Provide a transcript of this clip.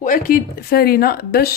وأكيد فرينه باش.